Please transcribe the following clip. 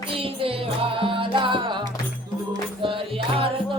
देवाला, दुसरी आरत.